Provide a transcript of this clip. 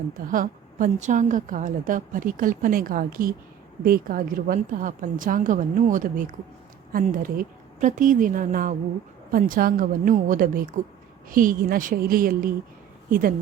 ಅಂತಹ ಪಂಚಾಂಗ ಕಾಲದ ಪರಿಕಲ್ಪನೆಗಾಗಿ ಬೇಕಾಗಿರುವಂತಹ ಪಂಚಾಂಗವನ್ನು ಓದಬೇಕು. ಅಂದರೆ ಪ್ರತಿದಿನ ನಾವು ಪಂಚಾಂಗವನ್ನು ಓದಬೇಕು. ಈಗಿನ ಶೈಲಿಯಲ್ಲಿ ಇದನ್ನು.